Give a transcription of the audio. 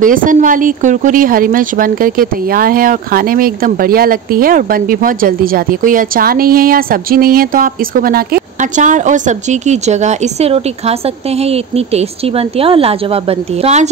बेसन वाली कुरकुरी हरी मिर्च बन करके तैयार है और खाने में एकदम बढ़िया लगती है और बन भी बहुत जल्दी जाती है। कोई अचार नहीं है या सब्जी नहीं है तो आप इसको बना के अचार और सब्जी की जगह इससे रोटी खा सकते हैं। ये इतनी टेस्टी बनती है और लाजवाब बनती है। तो आज